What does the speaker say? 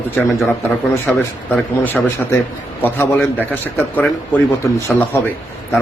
Chairman জনাব তারেক রহমান সাহেবের সাথে কথা বলেন, দেখা সাক্ষাৎ করেন, পরিবর্তন ইনশাল্লাহ হবে। তার।